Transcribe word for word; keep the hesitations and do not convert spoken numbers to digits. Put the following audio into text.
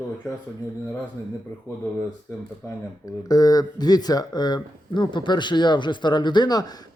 Того часу ні один раз не, не приходили з тим питанням, коли Е, дивіться, е, ну, по-перше, я вже стара людина.